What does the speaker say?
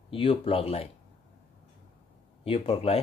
यो प्लगलाई।